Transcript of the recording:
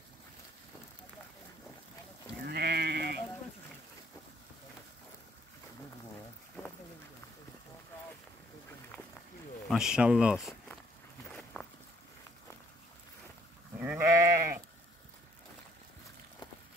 Maşallah olsun.